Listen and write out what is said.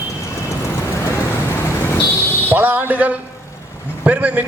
பல ஆண்டுகள் பெருமை.